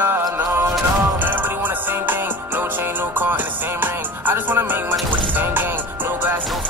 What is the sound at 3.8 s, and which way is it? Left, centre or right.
Music, right.